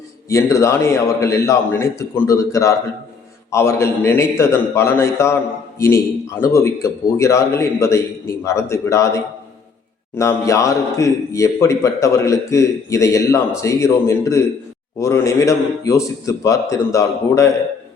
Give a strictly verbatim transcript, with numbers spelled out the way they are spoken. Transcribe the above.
என்றுதானே அவர்கள் எல்லாம் நினைத்து கொண்டிருக்கிறார்கள். அவர்கள் நினைத்ததன் பலனைத்தான் இனி அனுபவிக்கப் போகிறார்கள் என்பதை நீ மறந்து விடாதே. நாம் யாருக்கு, எப்படிப்பட்டவர்களுக்கு இதையெல்லாம் செய்கிறோம் என்று ஒரு நிமிடம் யோசித்து பார்த்திருந்தால் கூட.